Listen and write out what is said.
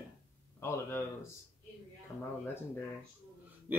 All of those. Come on, legendary.